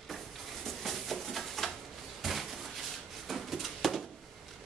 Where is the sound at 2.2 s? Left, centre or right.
Centre.